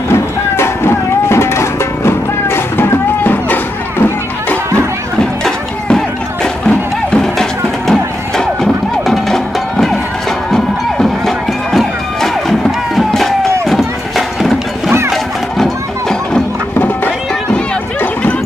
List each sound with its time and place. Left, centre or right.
0.1 s music: left
3.4 s music: left
5.2 s a sound: centre
5.9 s music: centre
13.7 s clip-clop: centre
15.5 s music: centre
16.7 s music: left